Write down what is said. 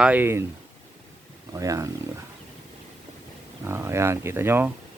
Kain. O, ayan. Ayan, kita nyo.